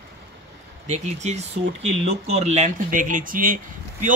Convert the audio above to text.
देख लीजिए सूट की लुक और लेंथ देख लीजिए।